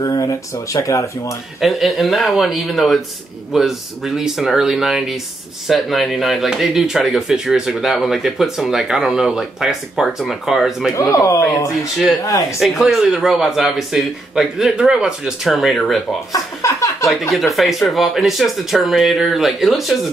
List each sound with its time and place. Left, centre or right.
0.0 s speech: left
1.6 s speech: centre
10.9 s speech: left
12.5 s speech: centre
15.4 s speech: centre
16.3 s a sound: left
17.6 s speech: centre